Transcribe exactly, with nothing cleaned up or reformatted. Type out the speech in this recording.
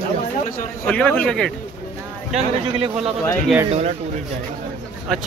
खुल गया भाई, खुल गया गेट। क्या अंग्रेजों के लिए खोला पता नहीं। गेट वाला टूरिस्ट जाएगा। अच्छा।